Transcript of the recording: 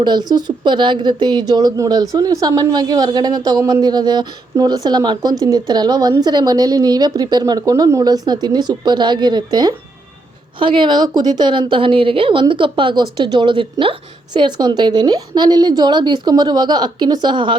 Noodles ಸೂಪರಾಗಿರುತ್ತೆ ಈ ಜೋಳದ noodles. ನೀವು ಸಾಮಾನ್ಯವಾಗಿ ಹೊರಗಡೆನೇ ತೊಗೊಂಬಂದಿರೋದು ನೂಡಲ್ಸ್ ಎಲ್ಲ ಮಾಡ್ಕೊಂಡು ತಿಂದಿರ್ತೀರಲ್ವ, ಒಂದ್ಸರಿ ಮನೇಲಿ ನೀವೇ ಪ್ರಿಪೇರ್ ಮಾಡಿಕೊಂಡು ನೂಡಲ್ಸ್ನ ತಿನ್ನಿ, ಸೂಪರಾಗಿರುತ್ತೆ. ಹಾಗೆ ಇವಾಗ ಕುದೀತಾ ಇರೋಂತಹ ನೀರಿಗೆ 1 ಕಪ್ ಆಗುವಷ್ಟು ಜೋಳದ ಹಿಟ್ಟನ್ನ ಸೇರಿಸ್ಕೊತಾ ಇದ್ದೀನಿ. ನಾನಿಲ್ಲಿ ಜೋಳ ಬೀಸ್ಕೊಂಬರುವಾಗ ಅಕ್ಕಿನೂ ಸಹ.